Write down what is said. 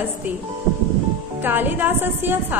अस्ति। कालिदासस्य।